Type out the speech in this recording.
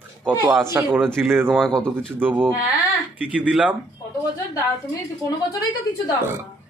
কত আশা করেছিলে তোমায় কত কিছু দেবো, হ্যাঁ। কি কি দিলাম? কত বছর দাও তুমি, কোনো বছরই তো কিছু দাও না।